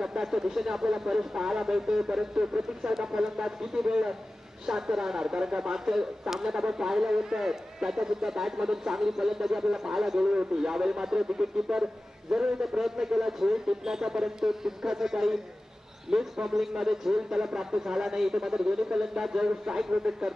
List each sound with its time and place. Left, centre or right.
0.2 s a man's voice: centre